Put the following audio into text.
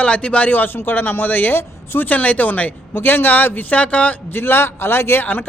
అతి భారీ వర్షం కూడా నమోదయ్యే సూచనలు అయితే ఉన్నాయి. ముఖ్యంగా విశాఖ జిల్లా అలాగే